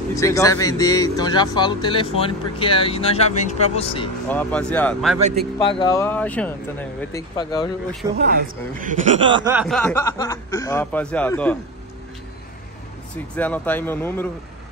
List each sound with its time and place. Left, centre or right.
0.1 s a man's voice: centre
5.2 s speech: centre
5.6 s a man's voice: centre
8.7 s speech: right
9.5 s speech: centre
13.1 s speech: centre